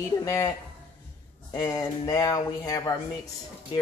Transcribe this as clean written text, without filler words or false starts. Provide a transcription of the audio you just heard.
Eating that. And now we have our mixed.